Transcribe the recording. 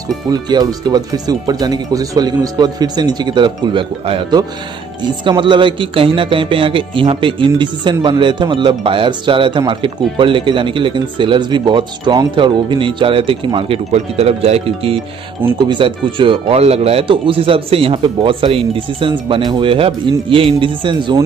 इसको पुल किया और उसके बाद फिर से ऊपर जाने की कोशिश हुआ, लेकिन उसके बाद फिर से नीचे की तरफ पुल बैक आया। तो इसका मतलब है कि कहीं ना कहीं पे यहाँ पे इनडिसीजन बन रहे थे, मतलब बायर्स चाह रहे थे मार्केट को ऊपर लेके जाने की, लेकिन सेलर्स भी बहुत स्ट्रांग थे और वो भी नहीं चाह रहे थे कि मार्केट ऊपर की तरफ जाए, क्योंकि उनको भी शायद कुछ और लग रहा है। तो उस हिसाब से यहाँ पे बहुत सारे इनडिसीजन बने हुए हैं। अब ये इनडिसीजन जोन।